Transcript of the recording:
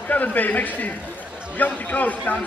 Het BMX-team. Jantje Kraus namens.